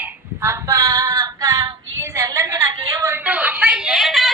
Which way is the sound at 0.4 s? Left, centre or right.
Right.